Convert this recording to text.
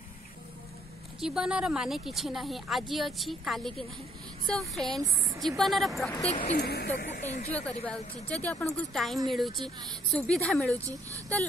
ଜୀବନର ମାନେ କିଛି ନାହିଁ, ଆଜି ଅଛି କାଲିକି ନାହିଁ। ସୋ ଫ୍ରେଣ୍ଡସ୍, ଜୀବନର ପ୍ରତ୍ୟେକଟି ମୁହୂର୍ତ୍ତକୁ ଏନ୍ଜୟ କରିବା ଉଚିତ। ଯଦି ଆପଣଙ୍କୁ ଟାଇମ୍ ମିଳୁଛି, ସୁବିଧା ମିଳୁଛି, ତ।